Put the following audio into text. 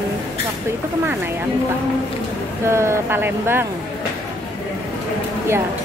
Waktu itu kemana ya, lupa. Ke Palembang. Ya.